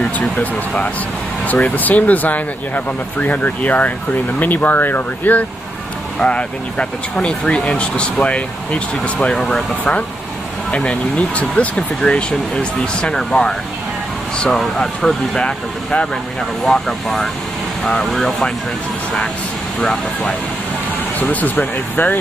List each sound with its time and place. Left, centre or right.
1.5 s speech: left
6.1 s speech: centre
14.6 s speech: centre
19.8 s speech: centre
21.2 s speech: left